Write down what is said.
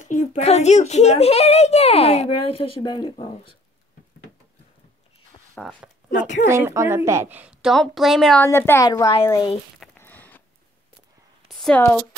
Because you keep hitting it. No, you barely touch the bed and it falls. Up. Don't blame it on the bed. Don't blame it on the bed, Riley. So.